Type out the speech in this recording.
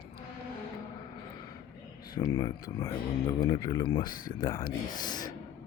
সম্মানিত ভাই বন্ধুগণ, এটা হলো মসজিদ আরিস।